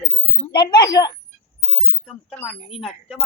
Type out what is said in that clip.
Dai beso.